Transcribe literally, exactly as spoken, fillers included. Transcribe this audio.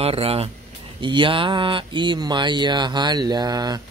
Я и моя Галя.